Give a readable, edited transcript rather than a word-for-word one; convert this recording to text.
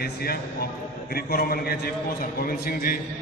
Asia और Greco Roman के chief coach Hargovind Singh ji.